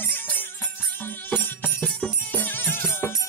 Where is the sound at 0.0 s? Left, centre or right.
Left.